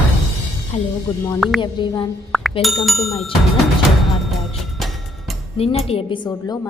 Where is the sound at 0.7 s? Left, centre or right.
Left.